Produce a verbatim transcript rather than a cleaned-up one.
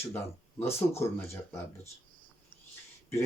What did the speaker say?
Aşıdan nasıl korunacaklardır?